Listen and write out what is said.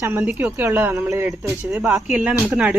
ചമ്മന്തിക്കും ഒക്കെ ഉള്ളതാണ് നമ്മൾ എടുത്തു വെച്ചത്. ബാക്കിയെല്ലാം നമുക്ക്.